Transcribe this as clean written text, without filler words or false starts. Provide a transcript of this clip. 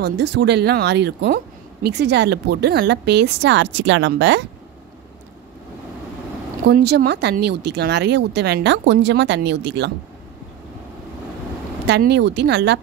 வந்து சூடெல்லாம் ஆறி இருக்கும். மிக்ஸி ஜாரில் போட்டு நல்லா பேஸ்ட்டாக அரைச்சிக்கலாம். நம்ம கொஞ்சமாக தண்ணி ஊற்றிக்கலாம், நிறைய ஊற்ற வேண்டாம், கொஞ்சமாக தண்ணி ஊற்றிக்கலாம். தண்ணி ஊற்றி நல்லா